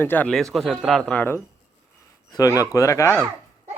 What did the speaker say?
నుంచి ఆ లేస్ కోసం ఎత్తలాడుతున్నాడు. సో ఇంకా కుదరక.